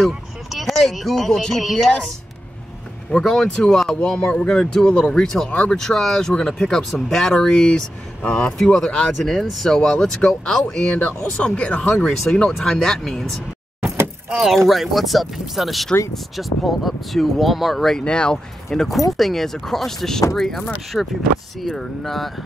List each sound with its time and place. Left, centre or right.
0.0 s speech: centre
3.1 s speech: centre
9.7 s speech: centre
10.7 s speech: left
12.3 s speech: centre
14.7 s speech: centre
17.7 s speech: centre
18.7 s speech: centre